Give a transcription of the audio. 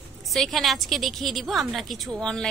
So এখানে আজকে দেখিয়ে দিব আমরা কিছু অনলাইন।